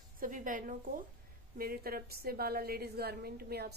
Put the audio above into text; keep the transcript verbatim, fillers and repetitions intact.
सभी बहनों को मेरी तरफ से बाला लेडीज गारमेंट में आप।